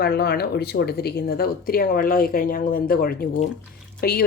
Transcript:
വെള്ളമാണ് ഒഴിച്ചു കൊടുത്തിരിക്കുന്നത്. ഒത്തിരി അങ്ങ് വെള്ളമായി കഴിഞ്ഞാൽ അങ്ങ് വെന്ത് കുഴഞ്ഞു പോകും. അപ്പോൾ ഈ